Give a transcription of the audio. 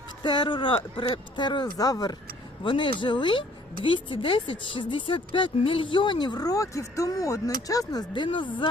Птерозавр. Вони жили 210-65 мільйонів років тому одночасно з динозаврами.